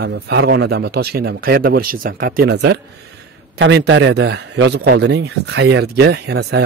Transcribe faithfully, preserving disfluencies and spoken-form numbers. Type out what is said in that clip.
Farg'onadami, Toshkentdami, qayerda bo'lishingizdan qat'iy nazar, kommentariyada yozib qoldiring, qayerga yana.